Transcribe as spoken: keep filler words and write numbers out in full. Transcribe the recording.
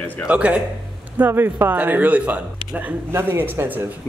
Guys go. Okay. That'll be fun. That'd be really fun. No, nothing expensive.